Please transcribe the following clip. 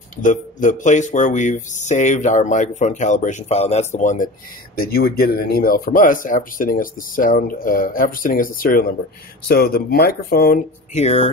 The place where we've saved our microphone calibration file, and that's the one that you would get in an email from us after sending us the sound, after sending us the serial number. So the microphone here.